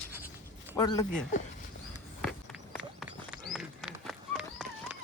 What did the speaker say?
पडलं की.